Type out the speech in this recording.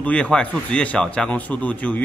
度越快，数值越小，加工速度就越。